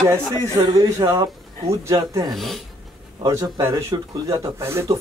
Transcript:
जैसे ही सर्वेश आप कूद जाते हैं ना, और जब पैराशूट खुल जाता, पहले तो।